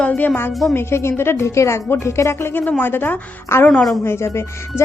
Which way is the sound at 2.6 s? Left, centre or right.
Left.